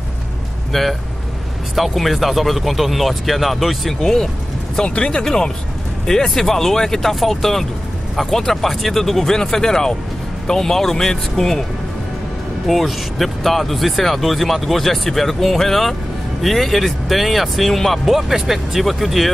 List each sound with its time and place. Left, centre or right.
0.7 s speech: centre
4.8 s speech: left; by 11.6 s centre
12.6 s speech: centre
18.1 s speech: centre